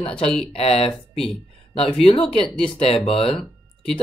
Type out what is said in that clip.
Nak cari FP. Now if you look at this table, kita